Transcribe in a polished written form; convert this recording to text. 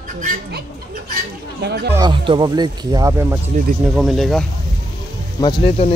तो पब्लिक यहाँ पे मछली दिखने को मिलेगा। मछली तो नहीं।